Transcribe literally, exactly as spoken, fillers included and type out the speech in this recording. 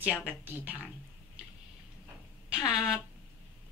椒嘅雞湯，它。